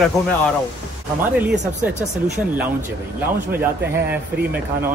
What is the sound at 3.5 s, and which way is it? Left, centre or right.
Speech, centre.